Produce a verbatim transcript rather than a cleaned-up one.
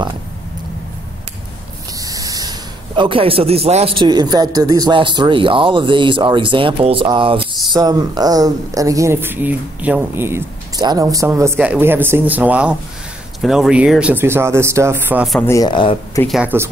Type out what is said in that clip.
Okay, so these last two, in fact, uh, these last three, all of these are examples of some, uh, and again, if you, you don't, you, I know some of us got, we haven't seen this in a while. It's been over a year since we saw this stuff uh, from the uh, Pre-Calculus.